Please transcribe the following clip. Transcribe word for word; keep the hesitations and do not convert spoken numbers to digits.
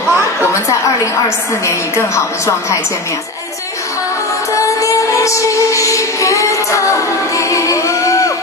我们在二零二四年以更好的状态见面。在最好的年纪遇到你。